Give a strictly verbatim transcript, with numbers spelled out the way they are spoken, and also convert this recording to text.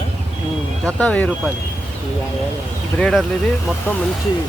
ఉమ్, జత వెయ్యి రూపాయలు. బ్రీడర్లు ఇవి మొత్తం మంచి.